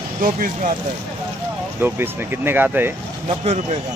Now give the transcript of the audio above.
दो पीस में आता है. दो पीस में कितने का आता है? 90 रुपए का.